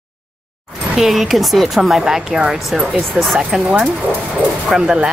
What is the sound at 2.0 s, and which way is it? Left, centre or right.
Speech, centre.